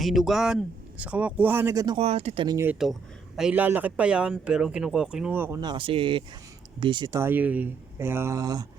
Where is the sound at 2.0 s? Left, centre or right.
Right.